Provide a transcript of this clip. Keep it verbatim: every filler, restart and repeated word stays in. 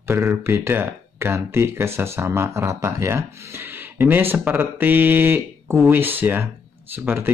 berbeda, ganti ke sesama rata ya. Ini seperti kuis ya, seperti.